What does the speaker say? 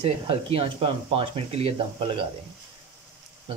इसे हल्की आंच पर हम 5 मिनट के लिए दम पर लगा देंगे।